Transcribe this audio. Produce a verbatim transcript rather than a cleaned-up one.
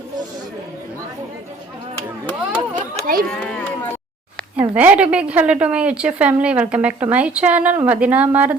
A very big hello to my YouTube family. Welcome back to my channel, వదిన.